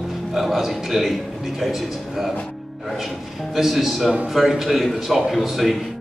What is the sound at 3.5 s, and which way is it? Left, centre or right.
A man's voice, centre.